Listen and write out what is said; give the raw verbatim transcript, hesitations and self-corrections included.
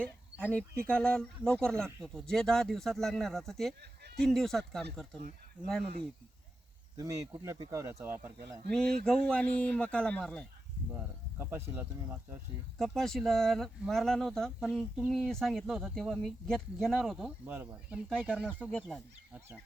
आणि पिकाला लवकर लागतो तो. जे दहा दिवसात लागणार आता ते तीन दिवसात काम करतो nano D A P. तुम्ही कुठल्या पिकावर याचा वापर केला आहे? मी गहू आणि मकाला मारलाय. बरं, कपाशीला तुम्ही मागच्या वर्षी? कपाशीला न- मारला नव्हता, पण तुम्ही सांगितलं होतं तेव्हा मी घेत घेणार होतो. बरं बरं पण काही कारणास्तव घेतला नाही. अच्छा.